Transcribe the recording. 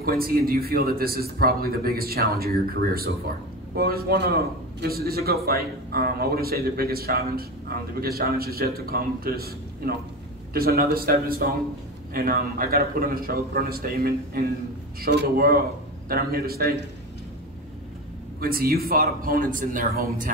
Quincy, and do you feel that this is probably the biggest challenge of your career so far? Well, it's a good fight. I wouldn't say the biggest challenge. The biggest challenge is yet to come. Just another stepping stone. And I got to put on a show, put on a statement, and show the world that I'm here to stay. Quincy, you fought opponents in their hometown.